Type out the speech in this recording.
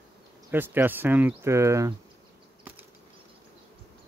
Astea sunt.